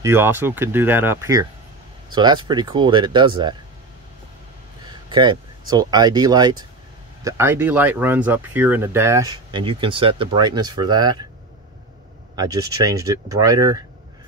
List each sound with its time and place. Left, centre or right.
0.0 s speech: centre
4.8 s speech: centre
12.4 s speech: centre